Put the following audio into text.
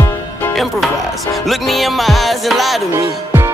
Improvise. Look me in my eyes and lie to me.